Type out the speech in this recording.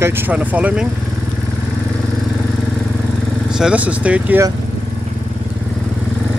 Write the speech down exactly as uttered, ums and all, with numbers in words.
Goat's trying to follow me. So this is third gear.